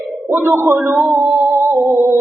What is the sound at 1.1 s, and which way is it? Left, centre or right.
Speech, centre.